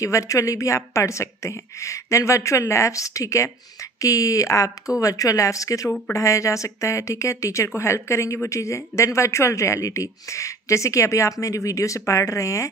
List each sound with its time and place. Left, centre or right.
0.0 s speech: left
4.0 s speech: left
5.9 s speech: left
6.1 s speech: left